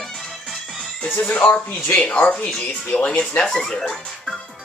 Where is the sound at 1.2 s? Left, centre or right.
Left.